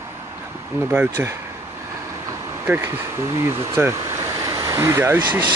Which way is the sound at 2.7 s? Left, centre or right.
Right.